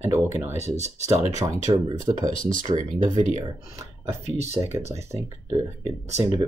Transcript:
And organizers started trying to remove the person streaming the video. A few seconds, I think. It seemed a bit